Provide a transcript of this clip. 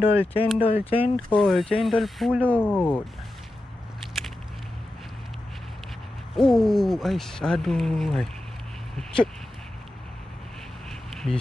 Cendol, cendol, cendol, cendol pulut. Oh, ais, aduh, ai. Cut.